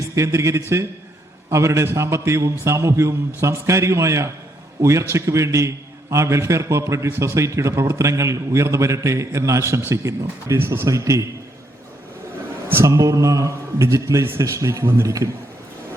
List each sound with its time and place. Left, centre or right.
0.2 s a man's voice: right
12.8 s a man's voice: right